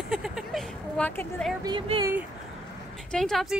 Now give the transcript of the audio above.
We're walking to the Airbnb. Dang, Topsy.